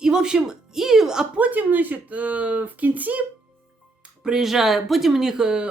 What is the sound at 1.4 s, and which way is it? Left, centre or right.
Speech, right.